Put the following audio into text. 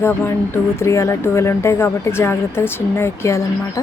1 2 3 అలా 12 ఉంటాయి కాబట్టి జాగ్రత్తగా చిన్నగా ఎక్కేయాలన్నమాట.